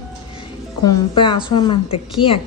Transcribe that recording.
Con un pedazo de mantequilla.